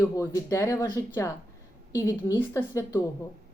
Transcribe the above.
Його від дерева життя і від міста святого.